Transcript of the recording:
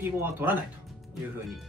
語は取らないというふうに。